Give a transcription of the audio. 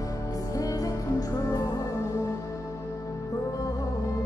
Is losing control.